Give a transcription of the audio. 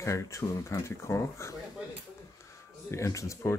Carrigtwohill, County Cork. The entrance porch.